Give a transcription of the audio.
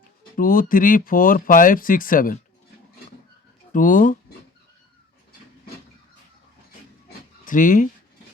2 3 4 5 6 7, 2 3।